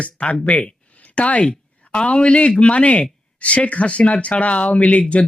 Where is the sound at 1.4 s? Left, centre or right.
Left.